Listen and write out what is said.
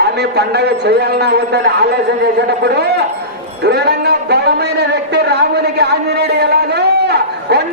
స్వామి పండగ చేయాలన్నా వద్దని ఆలోచన చేసేటప్పుడు దృఢంగా బలమైన వ్యక్తి రామునికి ఆంజనేయుడు ఎలాగో.